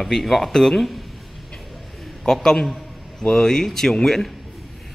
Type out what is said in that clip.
Vị võ tướng có công với triều Nguyễn.